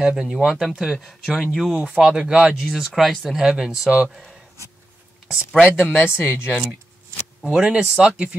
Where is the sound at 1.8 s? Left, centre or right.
Centre.